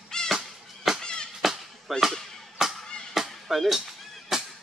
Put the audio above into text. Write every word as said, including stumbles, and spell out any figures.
ไป ไปนี่